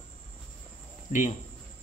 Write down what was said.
Điên.